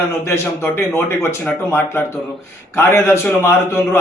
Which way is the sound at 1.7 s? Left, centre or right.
Left.